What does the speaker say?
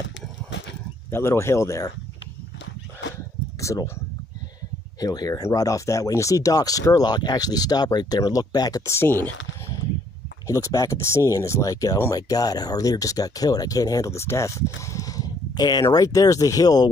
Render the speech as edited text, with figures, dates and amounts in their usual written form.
That little hill there. This little hill here, and right off that way. And you see Doc Scurlock actually stop right there and look back at the scene. He looks back at the scene and is like, oh my God, our leader just got killed. I can't handle this death. And right there's the hill.